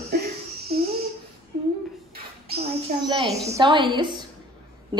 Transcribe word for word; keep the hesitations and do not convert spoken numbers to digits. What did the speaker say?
Hum, hum. Ai, te amo. Gente, então é isso.